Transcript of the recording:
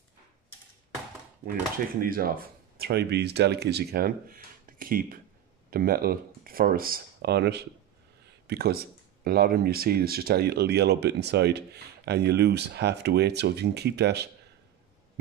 When you're taking these off, try be as delicate as you can to keep the metal ferrous on it, because a lot of them you see is just that little yellow bit inside and you lose half the weight. So if you can keep that